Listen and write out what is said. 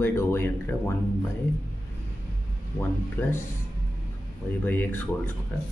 By dou y ಅಂದರೆ 1 by 1 plus y by x whole square.